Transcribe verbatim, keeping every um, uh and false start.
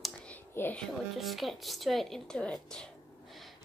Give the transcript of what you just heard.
Yeah, sure, just get straight into it.